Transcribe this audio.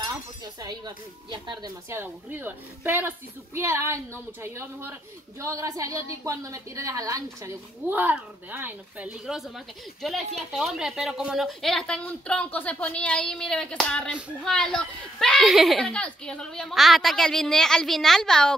Porque, o sea, iba ya a estar demasiado aburrido. Pero si supiera, ay, no, muchacho, yo mejor, yo gracias a Dios di cuando me tiré de esa lancha, Dios guarde, ay, no, peligroso más que. Yo le decía a este hombre, pero como no, él hasta en un tronco se ponía ahí, mire, ve que estaba a reempujarlo. Ve, es que yo no lo veía. Ah, hasta que al final va, o